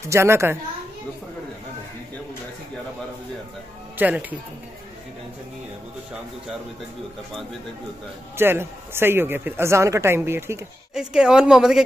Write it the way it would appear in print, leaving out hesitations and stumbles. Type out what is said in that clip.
जाना कहाँ है? मुजफ्फरगढ़ जाना नजदीक है, वो वैसे 11-12 बजे आता है। चलो ठीक है, टेंशन नहीं है, वो तो शाम को 4 बजे तक भी होता है, 5 बजे तक भी होता है। चलो सही हो गया, फिर अजान का टाइम भी है। ठीक है, इसके और मोहम्मद के।